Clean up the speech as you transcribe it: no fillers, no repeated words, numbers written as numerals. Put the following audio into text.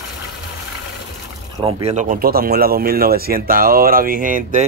Rompiendo con todo, estamos en las 2900 horas, mi gente.